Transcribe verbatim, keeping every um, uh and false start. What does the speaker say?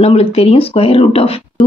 நம்மளுக்கு தெரியும் square root of two.